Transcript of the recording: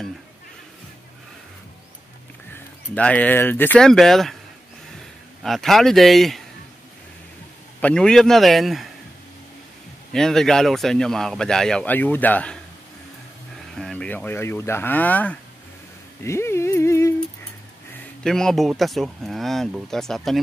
Dahil December at holiday, pa New Year na rin, yan ang regalo ko sa inyo mga kabadayaw, ayuda. Ayan, bigyan ko yung ayuda ha. Ito yung mga butas oh. Ayan, butas. Tatanim.